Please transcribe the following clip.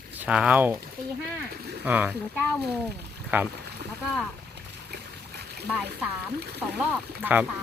เช้า ตี 5 อ่า ถึง9 โมง ครับ แล้วก็บ่าย 3สองรอบ ครับ บ่าย